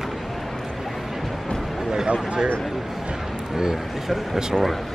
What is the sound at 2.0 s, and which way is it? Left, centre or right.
Speech, right.